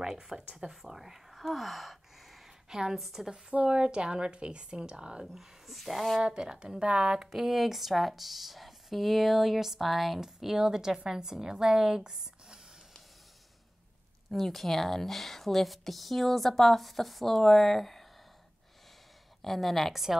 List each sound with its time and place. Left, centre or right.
0.0 s a woman's voice: centre
5.2 s speech: centre
6.2 s a woman's voice: centre
14.3 s speech: centre
19.4 s speech: centre